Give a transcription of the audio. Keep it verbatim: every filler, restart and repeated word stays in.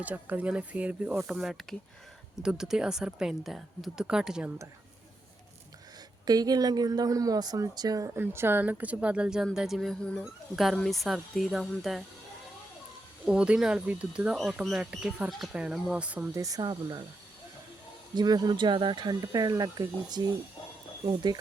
ਚੱਕਦੀਆਂ ਨੇ, ਫਿਰ ਵੀ ਆਟੋਮੈਟਿਕ ਦੁੱਧ 'ਤੇ ਅਸਰ ਪੈਂਦਾ, ਦੁੱਧ ਘੱਟ ਜਾਂਦਾ। ਕਈ ਗੱਲਾਂ ਕੀ ਹੁੰਦਾ, ਹੁਣ ਮੌਸਮ 'ਚ ਅਚਾਨਕ 'ਚ ਬਦਲ ਜਾਂਦਾ, ਜਿਵੇਂ ਹੁਣ ਗਰਮੀ ਸਰਦੀ ਦਾ ਹੁੰਦਾ, ਉਹਦੇ ਨਾਲ ਵੀ ਦੁੱਧ ਦਾ ਆਟੋਮੈਟਿਕ ਫਰਕ ਪੈਣਾ ਮੌਸਮ ਦੇ ਹਿਸਾਬ ਨਾਲ। ਜਿਵੇਂ ਹੁਣ ਜ਼ਿਆਦਾ ਠੰਡ ਪੈਣ ਲੱਗ ਗਈ ਜੀ, ਉਹਦੇ।